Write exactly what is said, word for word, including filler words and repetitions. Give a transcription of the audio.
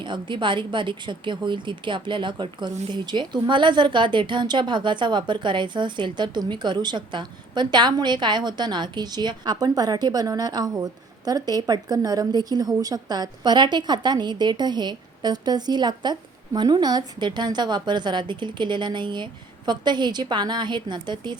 अगदी बारीक बारीक शक्य होईल तितके आपल्याला कट करून घ्यायचे. तुम्हाला जर का देठांच्या भागाचा वापर करायचा असेल तर तुम्ही करू शकता, पण त्यामुळे काय होतं ना की जी आपण पराठे बनवणार आहोत तर ते पटकन नरम देखील होऊ शकतात. पराठे खाताना देठ हे टसटसी लागतात, म्हणूनच देठांचा वापर जरा देखील केलेला नाहीये. फक्त हे जी पानं आहेत ना तर ती.